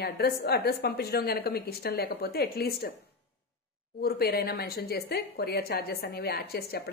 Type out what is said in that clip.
Address పంపించడం కనుక మీకు ఇష్టం లేకపోతే అట్లీస్ట్ ఊరు పేరైనా మెన్షన్ చేస్తే కొరియర్ ఛార్జెస్ అనేవి యాడ్ చేసి చెప్పడం.